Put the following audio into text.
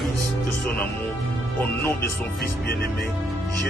De son amour, au nom de son Fils bien-aimé.